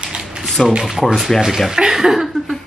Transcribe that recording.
So of course we had to get.